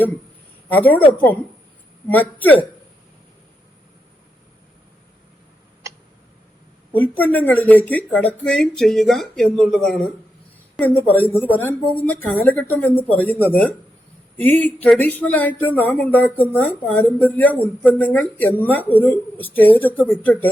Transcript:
അതോടൊപ്പം മറ്റ് ഉൽപ്പന്നങ്ങളിലേക്ക് കടക്കുകയും ചെയ്യുക എന്നുള്ളതാണ് എന്ന് പറയുന്നത്. വരാൻ പോകുന്ന കാലഘട്ടം എന്ന് പറയുന്നത് ഈ ട്രഡീഷണൽ ആയിട്ട് നാം ഉണ്ടാക്കുന്ന പാരമ്പര്യ ഉൽപ്പന്നങ്ങൾ എന്ന ഒരു സ്റ്റേജൊക്കെ വിട്ടിട്ട്.